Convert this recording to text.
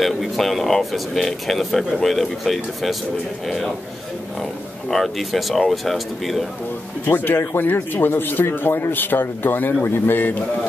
That we play on the offensive end can affect the way that we play defensively, and our defense always has to be there. Well, Derek, when those three-pointers started going in, when you made